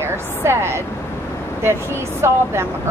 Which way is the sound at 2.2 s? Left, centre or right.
Right.